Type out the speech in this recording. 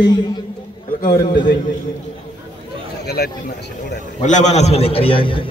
Alƙawarin da zan yi, wallahi ba na so ne ƙarya ne.